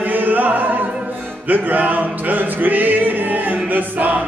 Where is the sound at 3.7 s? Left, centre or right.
Right.